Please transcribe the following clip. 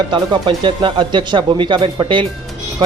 તાલુકા પંચાયતના અધ્યક્ષા ભૂમિકાબેન પટેલ.